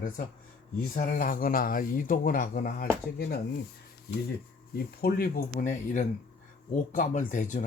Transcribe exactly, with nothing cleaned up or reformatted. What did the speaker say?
그래서 이사를 하거나 이동을 하거나 할 적에는 이, 이 폴리 부분에 이런 옷감을 대주는.